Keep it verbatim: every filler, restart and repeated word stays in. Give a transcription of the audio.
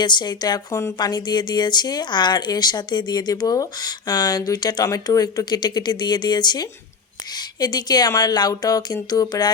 এই তো এখন পানি দিয়ে দিয়েছি, আর এর সাথে দিয়ে দেব দুইটা টমেটো একটু কেটে কেটে দিয়ে দিয়েছি। এদিকে আমার লাউটাও কিন্তু প্রায়।